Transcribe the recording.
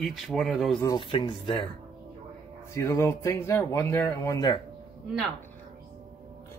Each one of those little things there. See the little things there? One there and one there. No.